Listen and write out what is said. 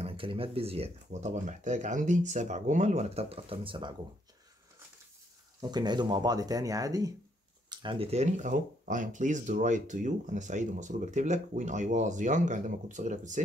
8 كلمات بزيادة. هو طبعا محتاج عندي سبع جمل، وأنا كتبت أكتر من سبع جمل. ممكن نعيدهم مع بعض تاني عادي. عندي تاني أهو: I am pleased to write to you، أنا سعيد ومسرور بكتب لك. When I was young، عندما كنت صغيرة في السن.